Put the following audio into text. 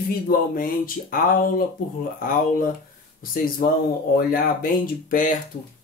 Individualmente, aula por aula, vocês vão olhar bem de perto.